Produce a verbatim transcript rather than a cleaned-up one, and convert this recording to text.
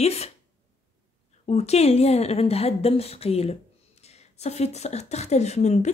وكاين اللي عندها الدم ثقيل. صافي تختلف من.